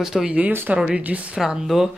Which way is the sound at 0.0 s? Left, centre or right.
Centre.